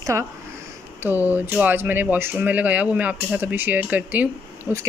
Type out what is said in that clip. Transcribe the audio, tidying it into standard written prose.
था, तो जो आज मैंने वॉशरूम में लगाया वो मैं आपके साथ अभी शेयर करती हूँ। उसके।